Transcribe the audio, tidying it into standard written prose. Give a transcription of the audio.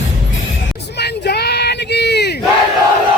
Lakshman Janaki.